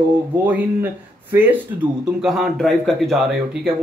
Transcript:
Wohin fährst du, तुम कहाँ drive करके जा रहे हो, ठीक है।